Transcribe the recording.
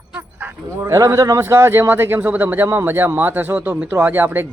Hello મિત્રો, નમસ્કાર, જય માતા. કેમ છો બધા? મજામાં મજામાં થશો. તો મિત્રો, આજે આપણે એક